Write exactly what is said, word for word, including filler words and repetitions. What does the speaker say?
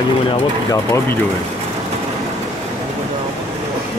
因为呢，我比较包庇的。